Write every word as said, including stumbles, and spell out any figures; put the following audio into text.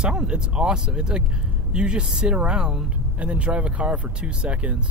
Sound it's awesome. It's like you just sit around and then drive a car for two seconds.